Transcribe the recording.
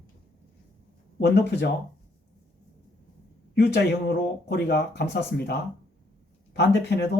원러프죠. U자형으로 고리가 감쌌습니다. 반대편에도.